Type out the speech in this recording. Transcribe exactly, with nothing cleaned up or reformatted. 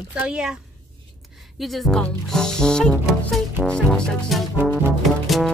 So yeah, you just gonna shake, shake, shake, shake, shake.